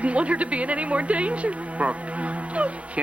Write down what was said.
Didn't want her to be in any more danger. Brooke.